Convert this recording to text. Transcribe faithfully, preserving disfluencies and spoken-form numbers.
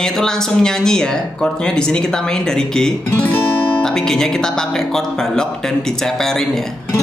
Itu langsung nyanyi ya. Chordnya di sini kita main dari G, tapi G-nya kita pakai chord balok dan diceperin ya.